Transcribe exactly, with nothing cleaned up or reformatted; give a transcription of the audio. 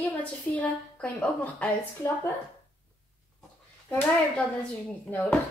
Hier met z'n vieren kan je hem ook nog uitklappen. Maar wij hebben dat natuurlijk niet nodig.